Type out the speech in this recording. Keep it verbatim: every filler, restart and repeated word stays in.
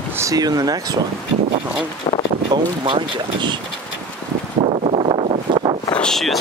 See you in the next one. Oh, oh my gosh. Shoes.